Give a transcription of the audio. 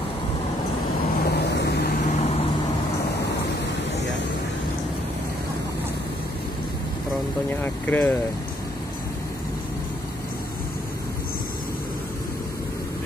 Ya. Trontonya Agra.